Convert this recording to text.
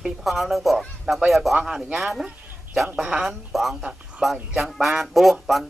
ពីផលហ្នឹងបង ដើម្បីឲ្យព្រះអង្គអនុញ្ញាតណា។ អញ្ចឹងបានព្រះអង្គថា បើអញ្ចឹងបានបួស ប៉ុន្